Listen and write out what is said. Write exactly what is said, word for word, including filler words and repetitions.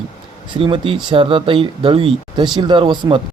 Shrimati शारदाताई Dalvi, तहसीलदार Vasmat.